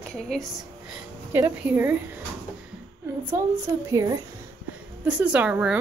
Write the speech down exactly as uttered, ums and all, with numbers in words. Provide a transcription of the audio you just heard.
Case. Get up here. And it's all this up here. This is our room.